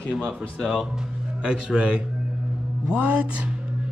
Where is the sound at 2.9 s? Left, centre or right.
Right.